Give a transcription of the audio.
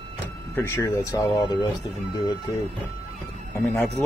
I'm pretty sure that's how all the rest of them do it too. I mean, I've